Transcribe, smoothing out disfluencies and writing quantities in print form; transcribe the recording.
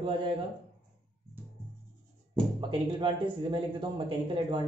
आ जाएगा। Mechanical advantage सीधे मैं लिख देता हूँ, मैकेनिकल।